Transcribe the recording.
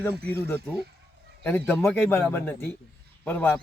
એકદમ પીરું હતું, એની ધમક બરાબર નથી, પણ.